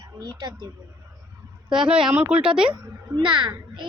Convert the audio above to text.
আমি এটা দেবো। তাহলে ওই আমার কুলটা দে। না।